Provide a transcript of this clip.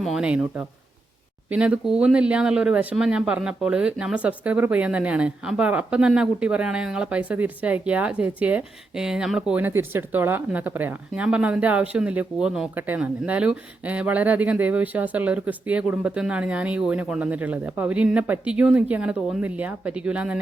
മോനായിരുന്നു കേട്ടോ. പിന്നെ അത് കൂവുന്നില്ല എന്നുള്ളൊരു വിഷമം ഞാൻ പറഞ്ഞപ്പോൾ നമ്മൾ സബ്സ്ക്രൈബർ പയ്യൻ തന്നെയാണ്. അപ്പം തന്നെ ആ കുട്ടി പറയുകയാണെങ്കിൽ നിങ്ങളെ പൈസ തിരിച്ചയക്കുക ചേച്ചിയെ, നമ്മൾ കോഴിനെ തിരിച്ചെടുത്തോളാം എന്നൊക്കെ പറയാം. ഞാൻ പറഞ്ഞു അതിന്റെ ആവശ്യമൊന്നുമില്ല, കൂവോ നോക്കട്ടെ എന്നാണ്. എന്തായാലും വളരെയധികം ദൈവവിശ്വാസമുള്ള ഒരു ക്രിസ്തീയ കുടുംബത്തിൽ നിന്നാണ് ഞാൻ ഈ കോഴിനെ കൊണ്ടുവന്നിട്ടുള്ളത്. അപ്പോൾ അവർ എന്നെ പറ്റിക്കുമെന്ന് എനിക്ക് അങ്ങനെ തോന്നുന്നില്ല, പറ്റിക്കൂലെന്ന് തന്നെ.